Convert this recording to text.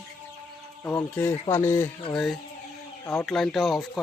এবং কি পানি ওই আউটলাইনটা অফ।